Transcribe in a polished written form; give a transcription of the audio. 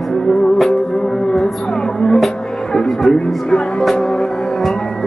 And praise God.